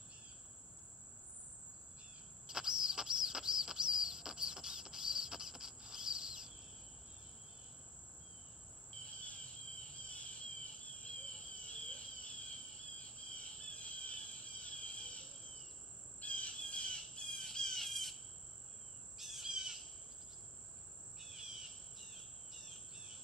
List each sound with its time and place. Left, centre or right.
2.4 s a sound: right
9.0 s insect: left
10.0 s cricket: left
13.0 s insect: left
16.6 s squawk: left
17.2 s squawk: centre
17.8 s insect: centre
19.1 s cricket: centre
21.4 s cricket: centre
21.9 s insect: centre